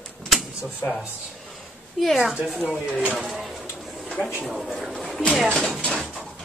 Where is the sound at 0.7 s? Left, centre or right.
Left.